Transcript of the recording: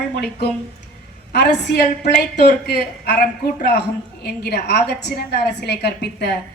மொழிக்கும் அரசியல் பிழைத்தோர்க்கு அறம் கூற்றாகும் என்கிற ஆகச்சிறந்த அரசியலை கற்பித்த.